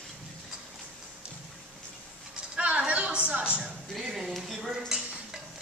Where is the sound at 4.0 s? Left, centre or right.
Centre.